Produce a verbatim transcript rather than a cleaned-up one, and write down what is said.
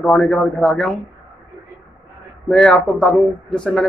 कटवाने के बाद घर आ गया हूँ। मैं आपको बता दूँ, जैसे मैंने।